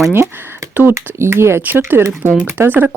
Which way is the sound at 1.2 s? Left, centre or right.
Right.